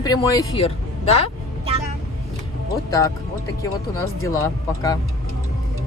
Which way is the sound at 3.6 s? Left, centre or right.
Centre.